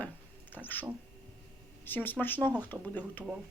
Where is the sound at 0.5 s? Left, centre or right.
Left.